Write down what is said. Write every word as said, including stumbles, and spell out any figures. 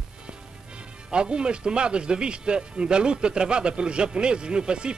Algumas tomadas de vista da luta travada pelos japoneses no Pacífico.